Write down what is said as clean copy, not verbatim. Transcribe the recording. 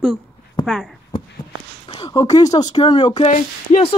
Boo. Rar. Okay, stop scaring me, okay? Yes.